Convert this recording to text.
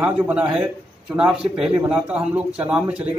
जो बना है चुनाव से पहले बना था, हम लोग चुनाव में चले गए।